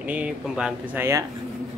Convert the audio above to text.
Ini pembantu saya.